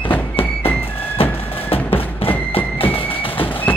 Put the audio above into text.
(no speech)